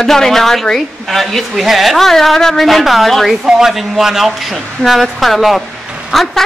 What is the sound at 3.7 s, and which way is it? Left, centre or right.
A woman's voice, centre.